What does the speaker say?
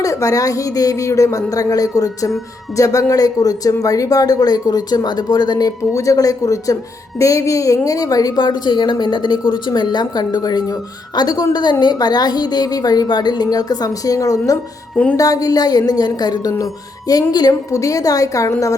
വരാഹി ദേവിയുടെ മന്ത്രങ്ങളെക്കുറിച്ചും ജപങ്ങളെക്കുറിച്ചും വഴിപാടുകളെക്കുറിച്ചും അതുപോലെ തന്നെ പൂജകളെക്കുറിച്ചും ദേവിയെ എങ്ങനെ വഴിപാട് ചെയ്യണം എന്നതിനെക്കുറിച്ചുമെല്ലാം കണ്ടുകഴിഞ്ഞു. അതുകൊണ്ട് തന്നെ വരാഹി ദേവി വഴിപാടിൽ നിങ്ങൾക്ക് സംശയങ്ങളൊന്നും ഉണ്ടാകില്ല എന്ന് ഞാൻ കരുതുന്നു. എങ്കിലും പുതിയതായി കാണുന്നവർ